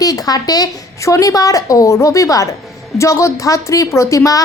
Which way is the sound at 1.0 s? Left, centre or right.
Left.